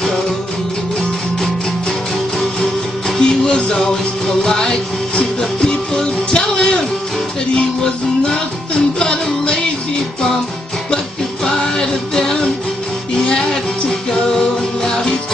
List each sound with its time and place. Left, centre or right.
3.2 s music: left
11.5 s music: centre
13.8 s music: centre